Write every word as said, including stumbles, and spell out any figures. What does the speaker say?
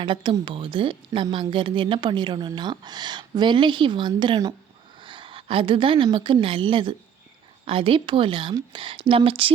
நடத்தும்போது நம்ம அங்கேருந்து என்ன பண்ணிடணும்னா விலகி வந்துடணும். அதுதான் நமக்கு நல்லது. அதே போல் நம்ம.